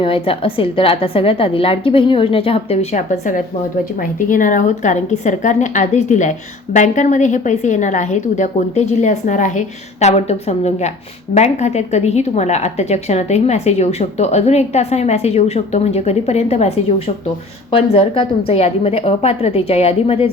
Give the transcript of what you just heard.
मिळवायचा असेल तर आता सगळ्यात आधी लाडकी बहीण योजनेच्या हप्त्याविषयी आपण सगळ्यात महत्त्वाची माहिती घेणार आहोत, कारण की सरकारने आदेश दिला आहे, बँकांमध्ये हे पैसे येणार आहेत. उद्या कोणते जिल्हे असणार आहे ताबडतोब समजून घ्या. बँक खात्यात कधीही तुम्हाला आत्ताच्या क्षणातही मेसेज येऊ शकतो, अजून एक तासाने मेसेज येऊ शकतो, म्हणजे कधीपर्यंत मेसेज येऊ शकतो. पण जर का तुमचं यादीमध्ये अपात्रतेच्या यादीमध्ये